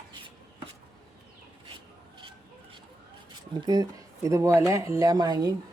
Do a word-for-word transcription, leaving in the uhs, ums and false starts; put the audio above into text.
നമുക്ക് ഇതുപോലെ എല്ലാ മാങ്ങയും.